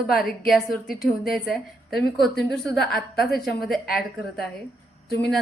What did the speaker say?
बारीक गॅसवरती ठेवून द्यायचं आहे. तर मी कोथिंबीरसुद्धा आत्ताच याच्यामध्ये ॲड करत आहे. तुम्ही.